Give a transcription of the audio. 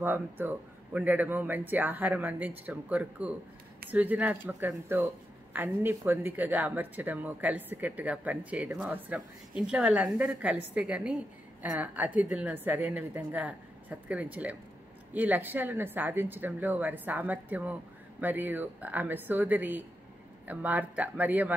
స్వభావంతో ఉండడము, మంచి ఆహారం అందించడం కొరకు సృజనాత్మకంతో అన్ని పొందికగా అమర్చడము, కలిసికట్టుగా పనిచేయడము అవసరం. ఇంట్లో వాళ్ళందరూ కలిస్తే కానీ అతిథులను సరైన విధంగా సత్కరించలేము. ఈ లక్ష్యాలను సాధించడంలో వారి సామర్థ్యము మరియు ఆమె సోదరి మార్త, మరియ.